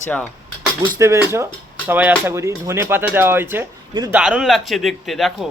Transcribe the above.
আচ্ছা বুঝতে পেরেছো সবাই আশা করি। ধনে পাতা দেওয়া হয়েছে, কিন্তু দারুণ লাগছে দেখতে। দেখো।